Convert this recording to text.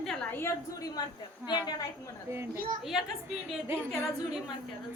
त्याला एक जुडी म्हणतात, पेंड्या नाहीत म्हणत. पेंड्या. एकच पिंड येते, त्याला जुडी म्हणतात.